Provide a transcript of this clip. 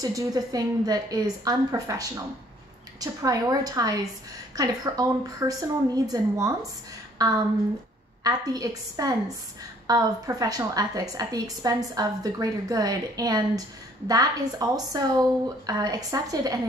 To do the thing that is unprofessional, to prioritize kind of her own personal needs and wants at the expense of professional ethics, at the expense of the greater good. And that is also accepted and